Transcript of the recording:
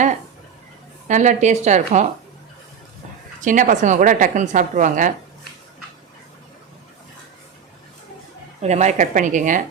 நல்லா டேஸ்ட்டாக இருக்கும். சின்ன பசங்க கூட டக்குன்னு சாப்பிட்ருவாங்க. இந்த மாதிரி கட் பண்ணிக்கோங்க.